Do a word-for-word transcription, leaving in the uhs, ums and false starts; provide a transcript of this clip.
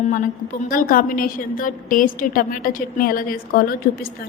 మనకు పొంగల్ కాంబినేషన్తో టేస్టీ టమాటా చట్నీ ఎలా చేసుకోవాలో చూపిస్తాను.